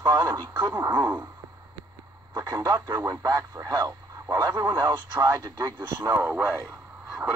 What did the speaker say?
Spun and he couldn't move. The conductor went back for help while everyone else tried to dig the snow away. But